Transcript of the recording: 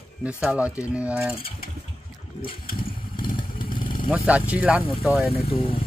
Nws xa los ces nws muab xa 5 lab mus rau nws tus.